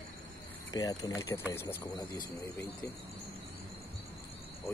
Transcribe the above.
Peatonal que atraviesa las comunas 19 y 20. Hoy.